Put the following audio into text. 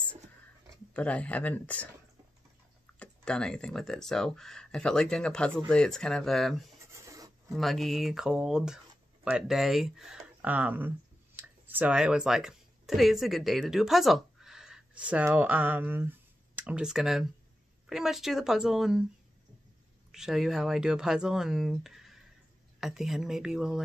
But I haven't done anything with it. So I felt like doing a puzzle day. It's kind of a muggy, cold, wet day. So I was like, today is a good day to do a puzzle. So I'm just gonna pretty much do the puzzle and show you how I do a puzzle, and at the end maybe we'll